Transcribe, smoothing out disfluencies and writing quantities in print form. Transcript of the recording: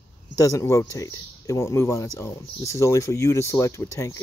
It doesn't rotate. It won't move on its own. This is only for you to select where tank